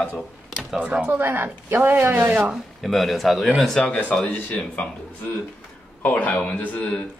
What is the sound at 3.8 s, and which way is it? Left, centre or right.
Speech, left.